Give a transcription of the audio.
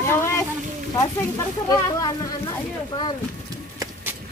Ya wes, basing terserah. Itu anak-anak di depan.